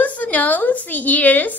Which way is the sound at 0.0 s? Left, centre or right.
Left.